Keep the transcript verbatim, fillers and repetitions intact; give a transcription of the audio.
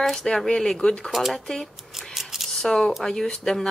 They are really good quality, so I use them now.